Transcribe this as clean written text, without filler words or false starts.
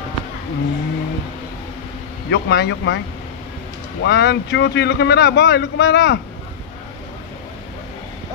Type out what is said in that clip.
ยกไม้ยกไม้ One, two, three, look camera, boy, look camera.